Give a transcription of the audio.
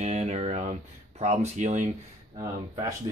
Or problems healing, fascial.